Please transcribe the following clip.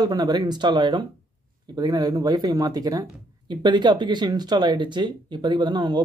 பண்ண பிறகு இன்ஸ்டால் ஆகிடும். இப்போதைக்கு நான் வந்து வைஃபை மாற்றிக்கிறேன். இப்போதைக்கு அப்ளிகேஷன் இன்ஸ்டால் ஆகிடுச்சு. இப்போதைக்கு பார்த்தீங்கன்னா நம்ம